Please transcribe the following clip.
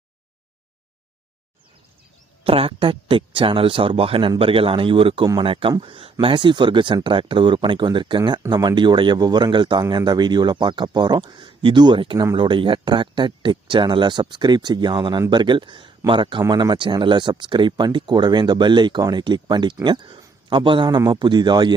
Tractor tech channel சார்பாக நண்பர்கள் அனைவருக்கும் வணக்கம். மேசி ஃபர்கசன் டிராக்டர் விற்பனைக்கு வந்திருக்குங்க. இந்த வண்டியோடைய விவரங்கள் தாங்க இந்த வீடியோவில் பார்க்க போகிறோம். இதுவரைக்கும் நம்மளுடைய டிராக்டர் டெக் சேனலை சப்ஸ்கிரைப் செய்யாத நண்பர்கள் மறக்காமல் நம்ம சேனலை சப்ஸ்கிரைப் பண்ணி கூடவே இந்த பெல் ஐக்கானை கிளிக் பண்ணிக்கங்க. அப்போ தான் நம்ம புதிதாக